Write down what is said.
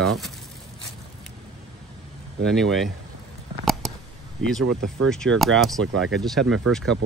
But anyway, these are what the first year grafts look like. I just had my first couple